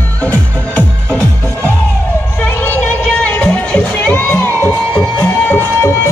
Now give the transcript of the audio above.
सही न जाए मुझसे।